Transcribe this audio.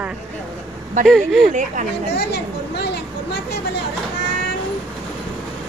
บัดนี้ยังอยู่เล็กอัน เด้อยันฝนมายันฝนมาเทมาแล้วนะฟัง